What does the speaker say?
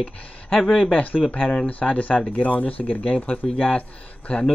I have a very bad sleeping pattern, so I decided to get on just to get a gameplay for you guys, because I know.